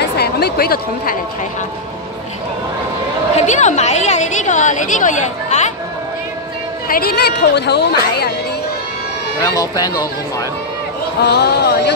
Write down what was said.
晒，可唔可以舉個盾牌嚟睇下？喺邊度買㗎？你呢個嘢啊？喺啲咩鋪頭買㗎？嗰啲？兩個 friend 我買。哦，有。